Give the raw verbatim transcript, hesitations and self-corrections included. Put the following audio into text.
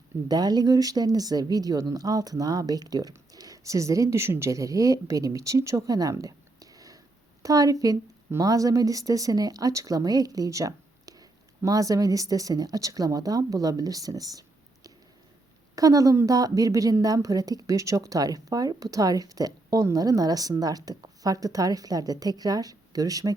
Değerli görüşlerinizi videonun altına bekliyorum. Sizlerin düşünceleri benim için çok önemli. Tarifin malzeme listesini açıklamaya ekleyeceğim. Malzeme listesini açıklamadan bulabilirsiniz. Kanalımda birbirinden pratik birçok tarif var. Bu tarif de onların arasında artık. Farklı tariflerde tekrar görüşmek